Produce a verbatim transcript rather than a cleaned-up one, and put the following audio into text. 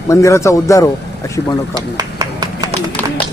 मंदिराचा उद्धार हो अशी मनोकामना.